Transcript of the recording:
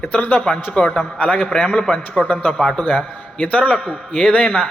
ఇతరులతో పంచుకోవటం, అలాగే ప్రేమలు పంచుకోవటంతో పాటుగా ఇతరులకు ఏదైనా